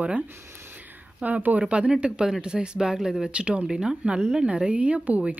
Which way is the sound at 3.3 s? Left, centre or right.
Right.